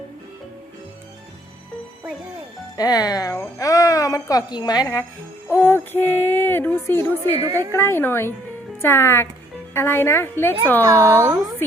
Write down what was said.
เปิดเลย อ้าวอ้าวมันเกาะกิ่งไม้นะคะ โอเค ดูสิ ดูสิ ดูใกล้ๆหน่อย จากอะไรนะ เลข2